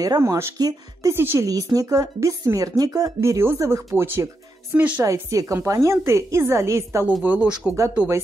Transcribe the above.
Ромашки, тысячелистника, бессмертника, березовых почек. Смешай все компоненты и залей столовую ложку готовой.